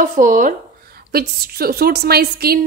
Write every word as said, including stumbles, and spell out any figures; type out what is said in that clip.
Four, which suits my skin.